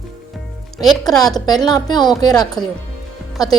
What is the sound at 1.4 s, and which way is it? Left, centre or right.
A woman's voice, centre.